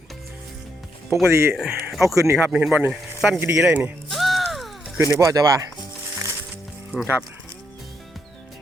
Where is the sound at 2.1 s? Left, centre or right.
Right.